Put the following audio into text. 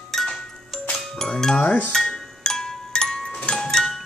Very nice.